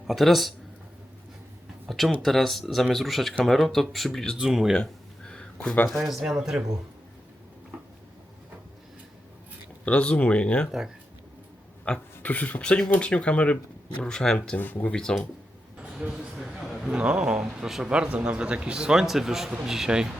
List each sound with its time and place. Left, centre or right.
0.1 s speech: centre
1.9 s speech: centre
4.4 s a man's voice: centre
4.8 s a sound: centre
6.0 s speech: centre
9.8 s speech: centre
10.7 s a man's voice: centre
11.9 s speech: centre
14.5 s speech: left
14.9 s speech: centre
15.8 s a man's voice: centre
16.9 s a man's voice: centre